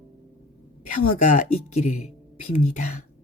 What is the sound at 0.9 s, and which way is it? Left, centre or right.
Speech, left.